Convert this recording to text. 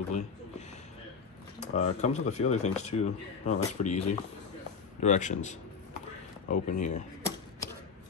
Comes with a few other things too. Oh, that's pretty easy. Directions. Open here.